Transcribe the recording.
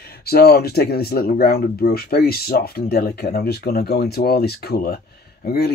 So I'm just taking this little rounded brush, very soft and delicate, and I'm just going to go into all this colour and really